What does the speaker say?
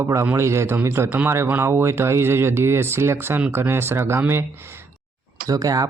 કપડાં મળી જાય. તો મિત્રો, તમારે પણ આવવું હોય તો આવી જજો દિવ્ય સિલેક્શન, કનેસરા ગામે. જોકે આ.